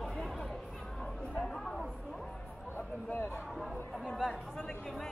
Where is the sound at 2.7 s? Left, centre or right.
Left.